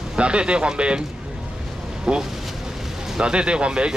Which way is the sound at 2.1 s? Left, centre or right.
Right.